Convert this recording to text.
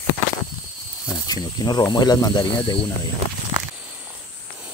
Bueno, chino, aquí nos robamos las mandarinas de una, vean.